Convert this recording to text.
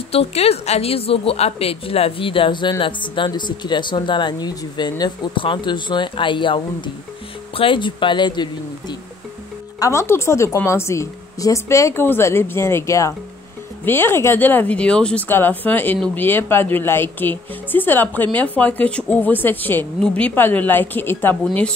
TikTokeuse Alice Zogo a perdu la vie dans un accident de circulation dans la nuit du 29 au 30 juin à Yaoundé, près du Palais de l'Unité. Avant toutefois de commencer, j'espère que vous allez bien les gars. Veuillez regarder la vidéo jusqu'à la fin et n'oubliez pas de liker. Si c'est la première fois que tu ouvres cette chaîne, n'oublie pas de liker et t'abonner.